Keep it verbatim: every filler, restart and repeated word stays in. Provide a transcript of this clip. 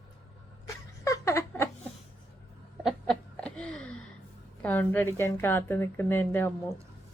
Counter അടിക്കാൻ കാത്തു നിൽക്കുന്ന എന്റെ അമ്മ.